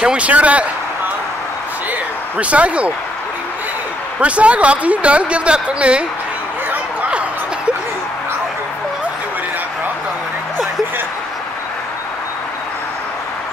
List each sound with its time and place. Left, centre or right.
0.0 s a man's voice: centre
2.3 s a man's voice: centre
4.2 s a woman's voice: centre
6.7 s a sound: centre